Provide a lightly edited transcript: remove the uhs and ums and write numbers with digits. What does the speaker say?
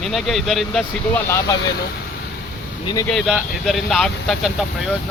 ನಿನಗೆ ಇದರಿಂದ ಸಿಗುವ ಲಾಭವೇನು? ನಿನಗೆ ಇದರಿಂದ ಆಗತಕ್ಕಂಥ ಪ್ರಯೋಜನ.